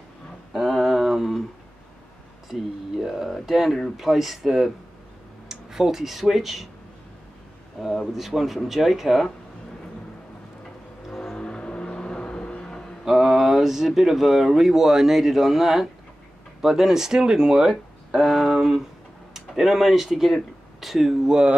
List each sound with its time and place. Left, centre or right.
0.5 s a sound: centre
3.0 s speech: centre
7.8 s speech: centre
11.3 s vehicle: left
13.0 s speech: centre
18.1 s speech: centre
21.3 s speech: right